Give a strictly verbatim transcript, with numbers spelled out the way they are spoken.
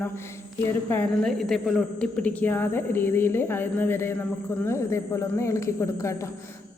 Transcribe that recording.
ഈ ഒരു പാനിൽ ഇതേപോലെ ഒട്ടിപ്പിടിക്കാതെ രീതിയിൽ ആയിരുന്ന വരെ നമുക്കൊന്ന് ഇതേപോലെ ഒന്ന് ഇളക്കി കൊടുക്കാം കേട്ടോ.